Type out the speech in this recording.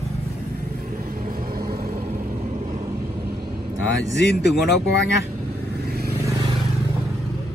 Đấy, zin từ con ốc các bác nhá.